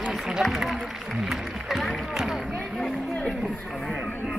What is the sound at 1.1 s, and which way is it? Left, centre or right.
Music, centre.